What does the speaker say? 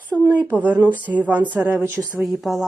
Сумний повернувся Іван Царевич у свої палати.